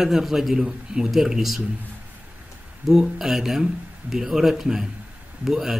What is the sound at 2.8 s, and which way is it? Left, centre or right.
Speech, centre.